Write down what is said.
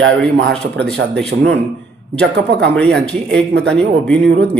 यावेळी महाराष्ट्र प्रदेशाध्यक्ष म्हणून जक्कप्पा कांबळे यांची एकमताने व बिनविरोध.